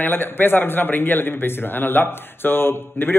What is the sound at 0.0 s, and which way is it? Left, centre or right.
A man's voice, left.